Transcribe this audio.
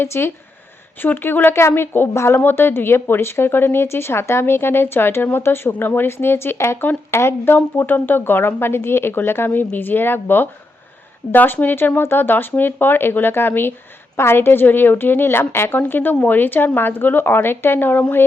নিয়েছি। শুটকিগুলোকে আমি খুব ভালো মতো ধুয়ে পরিষ্কার করে নিয়েছি। সাথে আমি এখানে 6টার মতো শুকনো মরিচ নিয়েছি। এখন একদম ফুটন্ত গরম পানি দিয়ে এগুলোকে আমি ভিজিয়ে রাখবো 10 মিনিটের মতো। 10 মিনিট পর এগুলোকে আমি পানিতে জড়িয়ে উঠিয়ে নিলাম। এখন কিন্তু মরিচ আর মাছগুলো অনেকটাই নরম হয়ে